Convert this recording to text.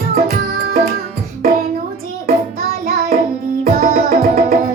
না, কেন যে উতলায় হৃদয়।